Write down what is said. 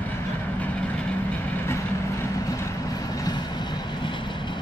(no speech)